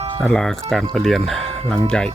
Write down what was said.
ศาลาการประเรียนหลังใหญ่